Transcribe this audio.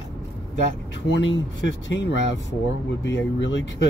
That 2015 RAV4 would be a really good